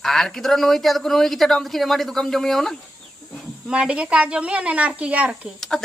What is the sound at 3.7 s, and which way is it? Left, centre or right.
A child's voice, centre.